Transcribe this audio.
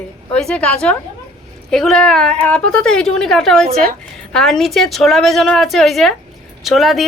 ওই যে গাজর, এগুলো আপাতত এইটুকুনি কাটা হয়েছে। আর নিচে ছোলা ভেজানো আছে, ওই যে ছোলা দিয়ে।